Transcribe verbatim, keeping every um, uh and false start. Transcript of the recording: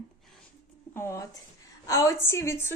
От. А оці від.